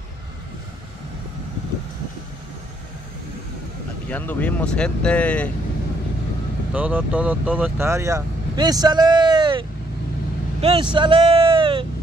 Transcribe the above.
Aquí anduvimos, gente. Todo esta área. ¡Písale! ¡Písale!